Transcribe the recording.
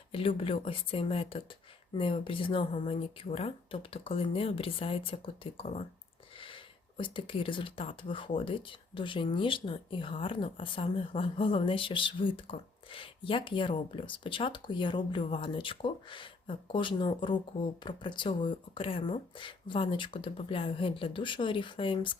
Люблю ось цей метод необрізного манікюра, тобто коли не обрізається кутикула. Ось такий результат виходить, дуже ніжно і гарно, а саме головне, що швидко. Як я роблю? Спочатку я роблю ваночку, кожну руку пропрацьовую окремо, в ваночку додаю гель для душу Oriflame з